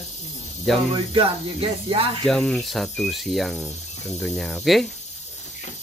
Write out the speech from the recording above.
Jam Oh my God, ya guys ya. Jam 1 siang tentunya, oke?